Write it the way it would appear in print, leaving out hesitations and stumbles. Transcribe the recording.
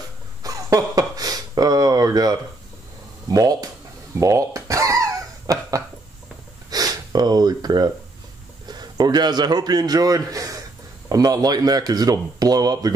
Oh god. Mop. Mop. Holy crap. Well guys, I hope you enjoyed. I'm not lighting that because it'll blow up the